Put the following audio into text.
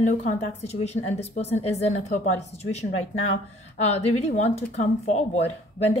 No contact situation, and this person is in a third party situation right now. They really want to come forward when they